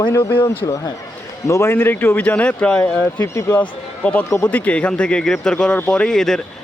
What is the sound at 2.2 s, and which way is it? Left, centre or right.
Speech, left.